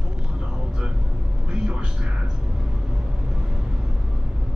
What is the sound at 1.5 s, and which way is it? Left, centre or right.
Music, centre.